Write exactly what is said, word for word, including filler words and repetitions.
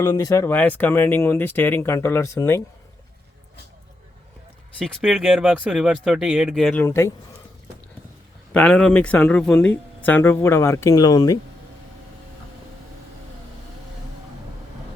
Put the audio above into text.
ఉంది sir. Voice commanding ఉంది, steering controllers ఉన్నాయి. Six speed gear box, reverse తోటి ఏడు గేర్లు ఉంటాయి. Panoramic sun roof ఉంది, సన్ రూఫ్ కూడా వర్కింగ్లో ఉంది.